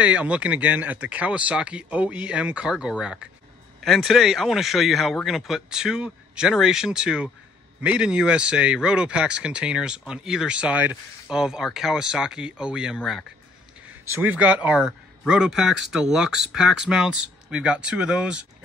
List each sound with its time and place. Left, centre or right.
0.0 s speech: centre